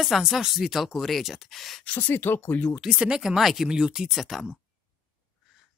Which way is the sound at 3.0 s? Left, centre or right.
Centre.